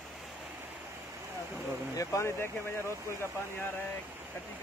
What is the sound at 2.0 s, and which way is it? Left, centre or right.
Speech, left.